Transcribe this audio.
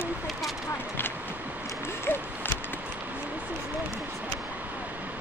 Fight that hard. I've never seen little fish fight that hard.